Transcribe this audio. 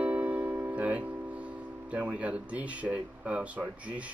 Okay. Then we got a D shape, sorry, G.